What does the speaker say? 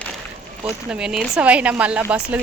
పోతున్నాం ఇక నీరసమైన మళ్ళీ బస్సులో.